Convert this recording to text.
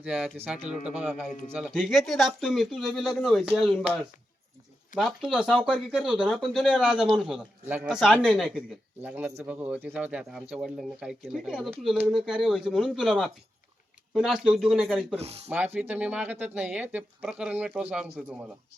त्या ते साठे लोट बघा काय ते, चला. ठीक आहे, ते दाबतो मी. तुझं बी लग्न व्हायचे अजून बाळ. बाप तुझा सावकारकी करत होता ना, पण तुला राजा माणूस होता. लग्नाचं असं अन्याय नाही कधी केला. लग्नाचं बघू, ते जाऊ द्या आता. आमच्या वडिलांनी काय केलं काय ठीक आहे, आता तुझं लग्न कार्य व्हायचं म्हणून तुला माफी, पण असले उद्योग नाही करायचे परत. माफी तर मी मागतच नाहीये, ते प्रकरण मिटवा सांगतो तुम्हाला.